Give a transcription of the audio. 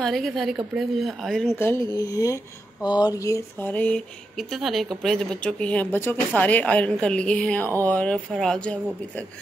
सारे के सारे कपड़े जो है आयरन कर लिए हैं और ये सारे इतने सारे कपड़े जो बच्चों के हैं, बच्चों के सारे आयरन कर लिए हैं। और फराज जो है वो अभी तक।